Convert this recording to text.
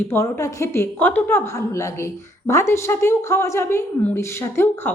পরোটা খেতে কতটা ভালো লাগে। ভাতের সাথেও খাওয়া যাবে, মুড়ির সাথেও খাওয়া।